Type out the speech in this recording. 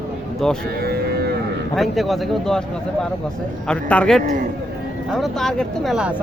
10। ভাঙতে কছে, কেউ 10 কছে, 12 কছে। আপনার টার্গেট? আমরা টার্গেট তো মেলা আছে।